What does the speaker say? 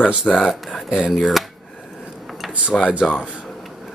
Press that and it slides off.